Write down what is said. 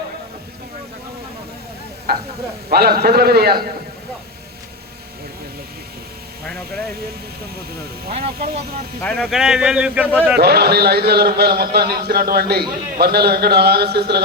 వాళ్ళ చేతుల మీద వేయాలి. ఆయన ఒక్కడే 5,000 తీసుకొని పోతున్నాడు. గౌరవనీయులు 5,000 రూపాయల మొత్తాన్ని ఇచ్చినటువంటి వన్నెల వెంకట నాగశేషులు.